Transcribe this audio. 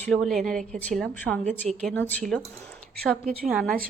বলে এনে রেখেছিলাম, সঙ্গে চিকেনও ছিল, সব কিছুই আনা।